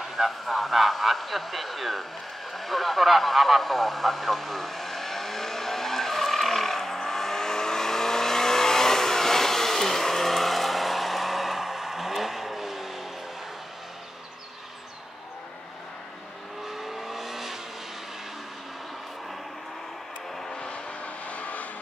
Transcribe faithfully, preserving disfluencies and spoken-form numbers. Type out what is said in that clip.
砂秋吉選手、ウルトラアマトはちろく。